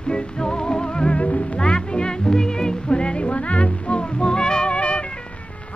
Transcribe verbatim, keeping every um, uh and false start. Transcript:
Door, laughing and singing, could anyone ask for more?